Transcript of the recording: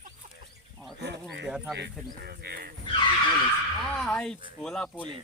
આ તો બેઠા છે ખરી. હા, આઈ ભોલા પોલીસ.